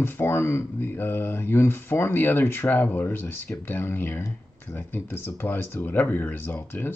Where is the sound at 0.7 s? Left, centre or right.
Left.